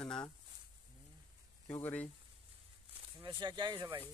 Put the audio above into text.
ना क्यों करी? समस्या क्या है भाई?